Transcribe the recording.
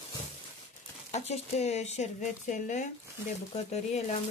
Aceste șervețele de bucătărie le-am